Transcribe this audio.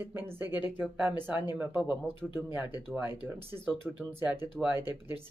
Etmenize gerek yok. Ben mesela anneme babama oturduğum yerde dua ediyorum. Siz de oturduğunuz yerde dua edebilirsiniz.